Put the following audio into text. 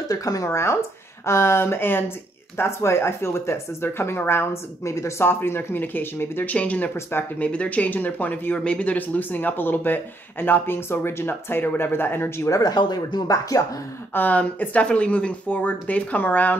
They're coming around. And that's what I feel with this, is they're coming around. Maybe they're softening their communication. Maybe they're changing their perspective. Maybe they're changing their point of view, or maybe they're just loosening up a little bit and not being so rigid and uptight or whatever that energy, whatever the hell they were doing back. Yeah. It's definitely moving forward. They've come around.